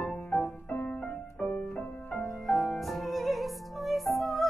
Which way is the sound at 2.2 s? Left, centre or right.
Centre.